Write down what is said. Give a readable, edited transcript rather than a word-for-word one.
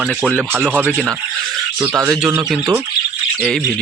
মানে করলে ভালো হবে কি না, তো তাদের জন্য কিন্তু এই ভিডিও।